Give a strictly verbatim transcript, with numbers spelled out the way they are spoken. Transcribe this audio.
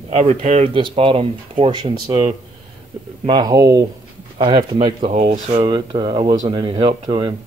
I repaired this bottom portion, so my hole, I have to make the hole, so it uh, I wasn't any help to him.